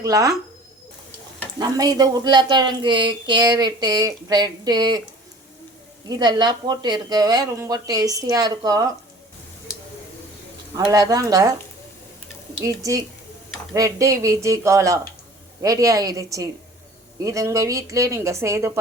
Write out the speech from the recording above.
நம்ம இதை உருளைக்கிழங்கு, கேரட்டு, ப்ரெட்டு இதெல்லாம் போட்டு இருக்கவே ரொம்ப டேஸ்டியாக இருக்கும். அவ்வளோதாங்க, Viji bread Viji Cola ready ஆயிடுச்சு. இது உங்கள் வீட்டிலே நீங்கள் செய்து.